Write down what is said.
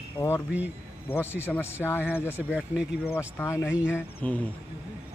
और भी बहुत सी समस्याएं हैं, जैसे बैठने की व्यवस्थाएं नहीं हैं।